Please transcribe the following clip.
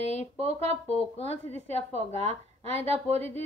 Pouco a pouco, antes de se afogar, ainda pôde.